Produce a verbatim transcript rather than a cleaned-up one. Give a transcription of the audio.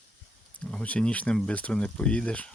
Гусеничним швидко не поїдеш.